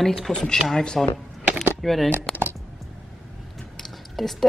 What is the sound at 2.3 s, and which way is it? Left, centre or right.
Typing, centre.